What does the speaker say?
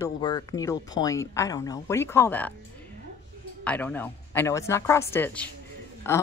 Needlework, needlepoint. I don't know. What do you call that? I don't know. I know it's not cross stitch.